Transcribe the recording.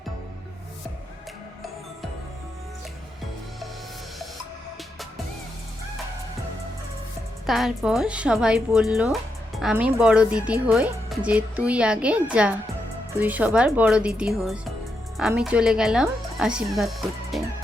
তারপর সবাই বলল, আমি বড় দিদি হই, যে তুই আগে যা, তুই সবার বড় দিদি হোস। আমি চলে গেলাম আশীর্বাদ করতে।